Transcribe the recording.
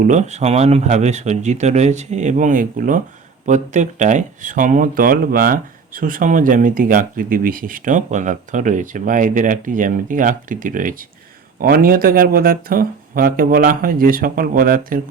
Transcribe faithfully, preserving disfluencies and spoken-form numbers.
সমানভাবে সজ্জিত রয়েছে এবং এগুলো প্রত্যেকটাই সমতল বা সুষম জ্যামিতিক আকৃতি বিশিষ্ট পদার্থ রয়েছে বা এদের একটি জ্যামিতিক আকৃতি রয়েছে। অনিয়তাকার পদার্থ কাকে বলা হয়? যে সকল পদার্থের।